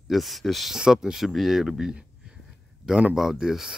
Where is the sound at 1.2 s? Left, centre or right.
Centre.